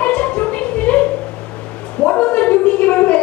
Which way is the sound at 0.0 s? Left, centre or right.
Left.